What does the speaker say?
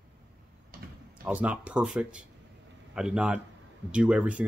I was not perfect. I did not do everything.